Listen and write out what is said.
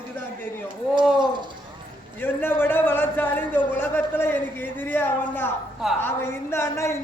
தான் தெரியும். ஓ, என்னை விட வளர்ச்சாலி இந்த உலகத்துல எனக்கு எதிரியே அவன் தான். அவன் இருந்தான்னா.